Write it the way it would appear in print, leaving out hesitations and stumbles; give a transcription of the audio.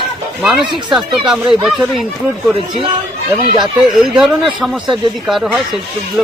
মানসিক স্বাস্থ্যটা আমরা এই বছরে ইনক্লুড করেছি এবং যাতে এই ধরনের সমস্যা যদি কারো হয় সেগুলো।